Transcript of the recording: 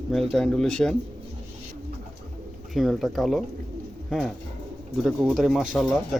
মেলটা অ্যান্ডালুসিয়ান, ফিমেলটা কালো। হ্যাঁ, দুটো কবুতরই মাশাআল্লাহ।